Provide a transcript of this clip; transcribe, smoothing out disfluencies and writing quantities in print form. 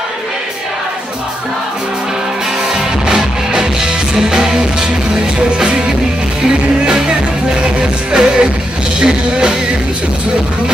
Senin için çektim bir nefeste, yüreğim tutuklu.